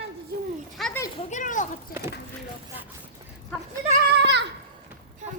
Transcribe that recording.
지금 다들 저기로 갑시다. 저기로. 갑시다.